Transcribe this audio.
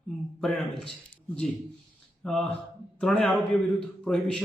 પરિણમેલ છે. જી, ત્રણેય આરોપીઓ વિરુદ્ધ પ્રોહિબિશન.